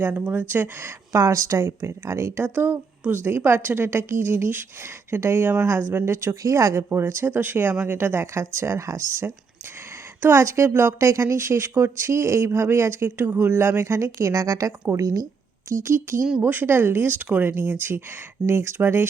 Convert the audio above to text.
যেন মনে হচ্ছে পার্স টাইপের। আর এইটা তো বুঝতেই পারছেন এটা কী জিনিস, সেটাই আমার হাজব্যান্ডের চোখেই আগে পড়েছে, তো সে আমাকে এটা দেখাচ্ছে আর হাসছে। তো আজকের ব্লগটা এখানেই শেষ করছি। এইভাবেই আজকে একটু ঘুরলাম, এখানে কেনাকাটা করিনি, কি কি কিনবো সেটা লিস্ট করে নিয়েছি, নেক্সট বারে।